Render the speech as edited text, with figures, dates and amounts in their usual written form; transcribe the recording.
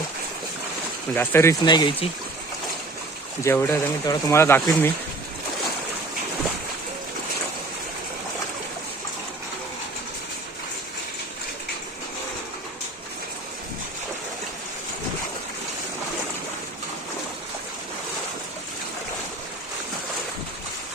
जास्त रिस्क नाही घ्यायची, जेवढं जमेल तेवढं तुम्हाला दाखवीन मी.